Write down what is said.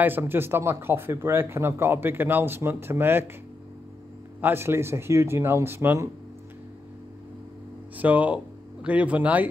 Guys, I'm just on my coffee break and I've got a big announcement to make. Actually, it's a huge announcement. So, the other night,